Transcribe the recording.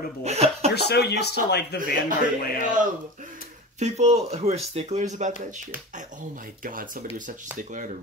You're so used to like the Vanguard layout. People who are sticklers about that shit. Oh my god, somebody was such a stickler at a